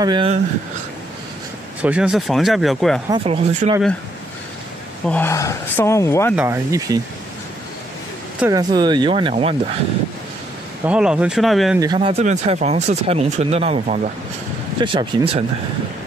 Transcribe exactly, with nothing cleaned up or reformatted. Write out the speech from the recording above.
那边首先是房价比较贵啊，他老城区那边，哇，三万五万的一平，这边是一万两万的。然后老城区那边，你看他这边拆房是拆农村的那种房子，叫小平城。